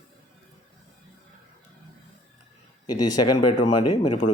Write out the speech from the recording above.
ఇది second bedroom అండి. మీరు ఇప్పుడు.